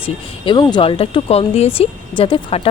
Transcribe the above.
এবং জলটা একটু কম দিয়েছি যাতে ফাটা।